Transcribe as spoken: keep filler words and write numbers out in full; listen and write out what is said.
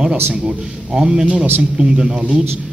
Ասենք որ ամեն օր, ասենք տուն գնալուց։